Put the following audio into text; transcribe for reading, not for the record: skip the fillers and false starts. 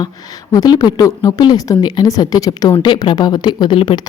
వదిలిపెట్టు, నొప్పిలేస్తుంది అని సత్య చెప్తూ ఉంటే ప్రభావతి వదిలిపెడుతుంది.